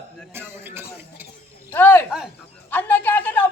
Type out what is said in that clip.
ஏய், அண்ணன் கேக்குற.